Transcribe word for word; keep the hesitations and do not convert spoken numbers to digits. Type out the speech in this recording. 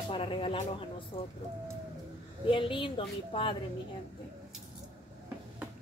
Para regalarlos a nosotros. Bien lindo mi padre, mi gente.